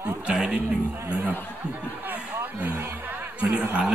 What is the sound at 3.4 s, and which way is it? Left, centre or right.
Speech, right.